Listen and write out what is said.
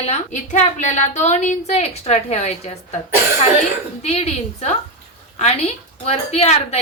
इथे आपल्याला 2 inch extra ठेवायचे असतात, खाली 1.5 इंच आणि वरती अर्धा.